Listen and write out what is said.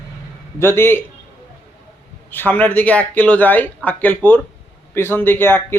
যদি সামনের দিকে 1 কিলো যায় আক্কেলপুর, পিছন দিকে 1 কিলো।